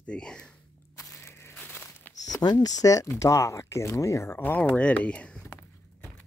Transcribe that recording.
The Sunset Dock, and we are already.